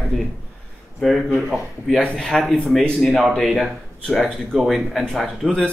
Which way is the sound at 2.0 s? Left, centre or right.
Centre.